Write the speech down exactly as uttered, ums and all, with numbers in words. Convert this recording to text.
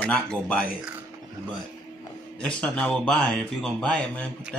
Not go buy it. But there's something I will buy. And if you're gonna buy it, man, put that.